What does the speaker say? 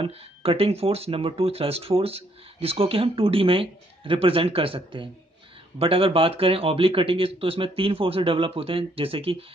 Cutting force, number 2 thrust force, जिसको कि हम 2D में रिप्रेजेंट कर सकते हैं। बट अगर बात करें ऑब्लिक कटिंग तो इसमें तीन फोर्सेस डेवलप होते हैं, जैसे कि।